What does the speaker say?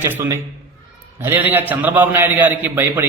చేస్తుంది. అదేవిధంగా చంద్రబాబు నాయుడు గారికి భయపడి.